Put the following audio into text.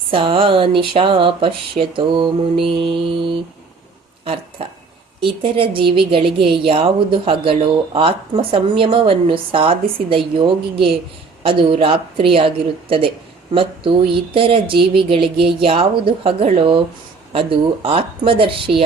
ಸಾ ನಿಶಾ ಪಶ್ಯತೋ ಮುನೇ. ಅರ್ಥ: ಇತರ ಜೀವಿಗಳಿಗೆ ಯಾವುದು ಹಗಲೋ, ಆತ್ಮ ಸಂಯಮವನ್ನು ಸಾಧಿಸಿದ ಯೋಗಿಗೆ ಅದು ರಾತ್ರಿಯಾಗಿರುತ್ತದೆ ಮತ್ತು ಇತರ ಜೀವಿಗಳಿಗೆ ಯಾವುದು ಹಗಲೋ ಅದು ಆತ್ಮದರ್ಶಿಯ.